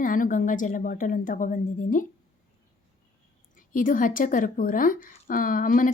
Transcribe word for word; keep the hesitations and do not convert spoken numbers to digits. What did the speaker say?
ನಾನು ಗಂಗಾಜಲ ಬಾಟಲ್ ಒಂದು ತಗೊಬಂದಿದ್ದೀನಿ. ಇದು ಹಚ್ಚ ಕರ್ಪೂರ, ಅಮ್ಮನ.